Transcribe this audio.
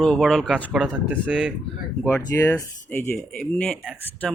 Overall কাজ করা থাকতেছে, গর্জিয়াস। এই যে এমনি এক্সট্রা।